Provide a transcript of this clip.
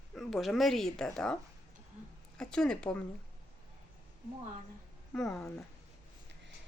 Боже, Меріда, да? А цю не помню. Моана. Моана.